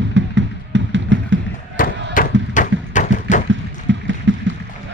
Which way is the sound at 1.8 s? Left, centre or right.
Left.